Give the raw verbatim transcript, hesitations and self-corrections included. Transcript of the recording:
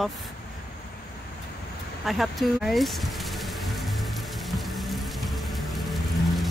Off. I have to guys.